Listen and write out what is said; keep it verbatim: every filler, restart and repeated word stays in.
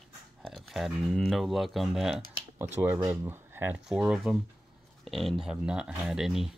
I've had no luck on that whatsoever. I've had four of them and have not had any.